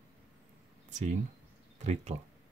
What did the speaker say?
10 Drittel.